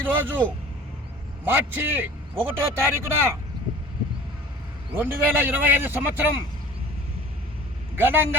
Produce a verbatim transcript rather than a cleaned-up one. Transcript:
ఈరోజు మార్చి ఒకటో తారీఖున రెండు వేల ఇరవై ఐదు సంవత్సరం ఘనంగా.